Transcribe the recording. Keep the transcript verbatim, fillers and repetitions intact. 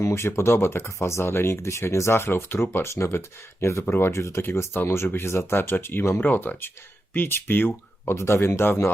Mu się podoba taka faza, ale nigdy się nie zachlał w trupa, czy nawet nie doprowadził do takiego stanu, żeby się zataczać i mamrotać. Pić pił od dawien dawna.